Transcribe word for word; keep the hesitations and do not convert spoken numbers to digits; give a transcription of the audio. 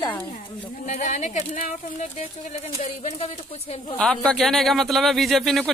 न जाने कितना वोट हम लोग दे चुके, लेकिन गरीबन का भी तो कुछ हेल्प। आपका कहने का मतलब है बीजेपी ने कुछ।